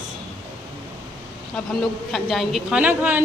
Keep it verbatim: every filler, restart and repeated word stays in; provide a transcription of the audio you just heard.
अब हम लोग जाएंगे खाना खाने।